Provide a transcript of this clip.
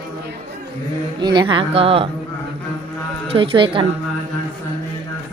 นี่นะคะก็ ช่วยๆกัน